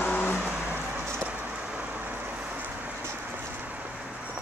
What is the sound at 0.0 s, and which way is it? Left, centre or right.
Vehicle, left.